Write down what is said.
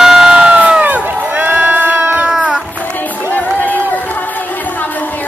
Yeah! Thank you everybody for coming and have a very